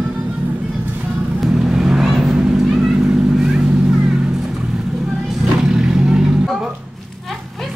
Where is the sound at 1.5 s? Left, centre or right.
Centre.